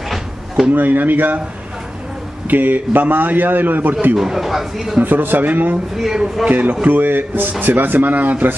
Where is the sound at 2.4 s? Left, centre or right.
Right.